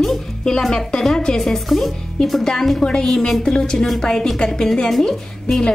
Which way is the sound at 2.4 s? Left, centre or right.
Centre.